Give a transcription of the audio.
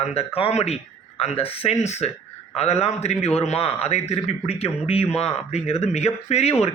அந்த காமெடி, அந்த சென்ஸு அதெல்லாம் திரும்பி வருமா, அதை திருப்பி பிடிக்க முடியுமா அப்படிங்கிறது மிகப்பெரிய ஒரு.